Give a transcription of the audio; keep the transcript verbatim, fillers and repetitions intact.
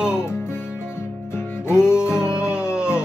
Oh.